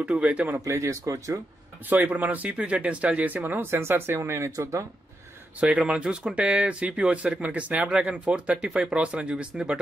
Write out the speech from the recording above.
YouTube అయితే మనం play చేసుకోవచ్చు. సో ఇప్పుడు మనం CPU-Z install చేసి మనం సెన్సార్స్ ఏమున్నాయని చూద్దాం. సో ఇక్కడ మనం చూసుకుంటే CPU వచ్చేసరికి మనకి Snapdragon 435 processor అని చూపిస్తుంది. బట్